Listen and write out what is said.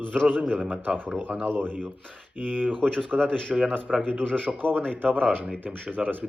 Зрозуміли метафору, аналогію. І хочу сказати, що я насправді дуже шокований та вражений тим, що зараз.